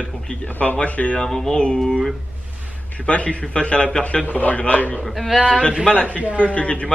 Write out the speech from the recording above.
Être compliqué. Enfin, moi, c'est un moment où je sais pas si je suis face à la personne, comment je réagis, quoi. Bah, J'ai du mal à, c'est que j'ai du mal.